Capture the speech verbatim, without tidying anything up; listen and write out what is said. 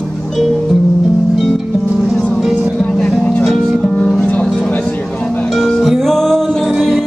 Here on the